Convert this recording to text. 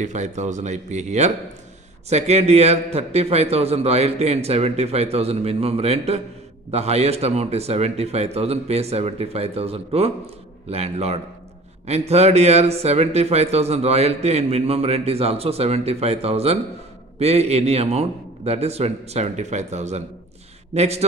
75,000 I pay here. Second year, 35,000 royalty and 75,000 minimum rent. The highest amount is 75,000. Pay 75,000 to landlord. And third year, 75,000 royalty and minimum rent is also 75,000. Pay any amount, that is 75,000. Next,